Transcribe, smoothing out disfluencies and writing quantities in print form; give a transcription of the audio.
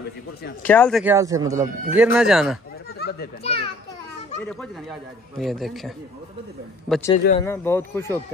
ख्याल से, ख्याल से, मतलब गिर ना जाना। ये देखें, बच्चे जो है ना बहुत खुश होते।